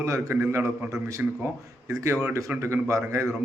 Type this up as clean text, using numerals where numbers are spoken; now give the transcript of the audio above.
இருக்க நெல் நடவு பண்ணுற மிஷினுக்கும் இதுக்கு எவ்வளோ டிஃப்ரெண்ட் இருக்குன்னு பாருங்கள். இது ரொம்ப.